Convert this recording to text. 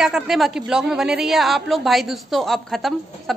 क्या करते हैं, बाकी ब्लॉग में बने रहिए आप लोग। भाई दूज तो अब खत्म सब।